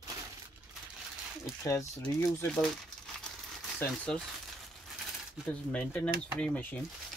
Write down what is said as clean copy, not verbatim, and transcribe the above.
It has reusable sensors. It is maintenance free machine.